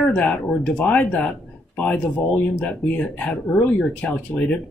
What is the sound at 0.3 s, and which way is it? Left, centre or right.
Speech, centre.